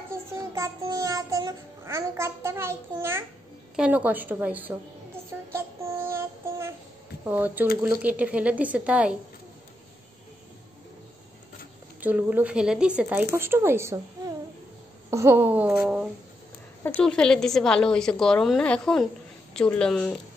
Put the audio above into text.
কিছুই কাটতে নিয়ে আসে না, আমি করতে পারছি না। কেন কষ্ট পাইছো? কিছু কেটে নিয়ে আসছে না। ও, চুলগুলো কেটে ফেলে দিছে তাই? চুলগুলো ফেলে দিছে তাই কষ্ট পাইছো? ও, চুল ফেলে দিছে ভালো হয়েছে, গরম না এখন, চুল।